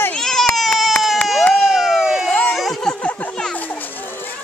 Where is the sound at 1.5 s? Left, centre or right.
Centre.